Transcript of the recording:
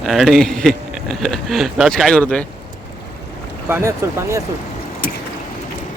आणि राज काय करतोय? पाण्यात सोड, पाण्यात सोड.